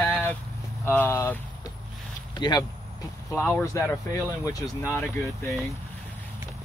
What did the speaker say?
Have flowers that are failing, which is not a good thing.